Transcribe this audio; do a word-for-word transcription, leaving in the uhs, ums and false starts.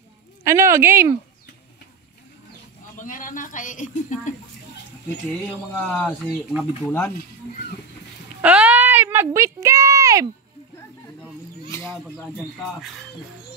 Ano, game? Mga bangera na kay. Kasi yung mga si mga bitulan. Ay, mag-beat game! Hindi na mag-bitulan pag andyan ka.